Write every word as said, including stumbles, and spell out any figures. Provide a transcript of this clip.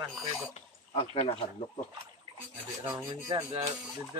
Ang kanahadlok to. Adi ra mangun dito.